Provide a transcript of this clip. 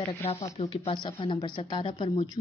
Paragraph आप लोगों के पास सफ़ा नंबर 17 पर मौजूद।